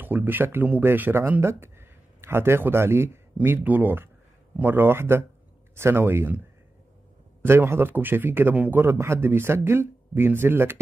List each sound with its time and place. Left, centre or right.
0.0 s a man's voice: right
7.4 s a man's voice: right